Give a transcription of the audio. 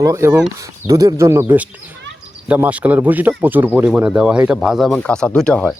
এবং দুধের জন্য বেস্ট। এটা মাসকালের ভুসিটা প্রচুর পরিমাণে দেওয়া হয়, এটা ভাজা এবং কাঁচা দুইটা হয়।